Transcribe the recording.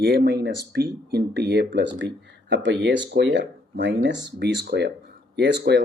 A minus B into A plus B. அப்போ A square minus B square. A square.